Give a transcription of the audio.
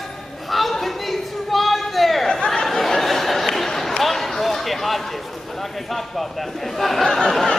How can they survive there? Okay, hot dish. We're not going to talk about that, man.